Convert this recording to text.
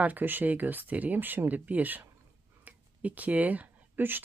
Köşeyi göstereyim. Şimdi 1, 2, 3.